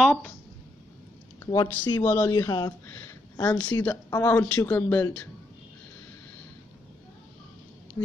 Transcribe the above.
See what all you have and see the amount you can build.